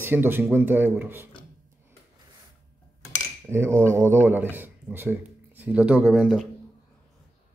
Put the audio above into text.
150 euros. O dólares, no sé, si lo tengo que vender.